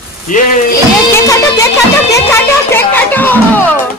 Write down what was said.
ये केक काटो, केक काटो, केक काटो, केक काटो।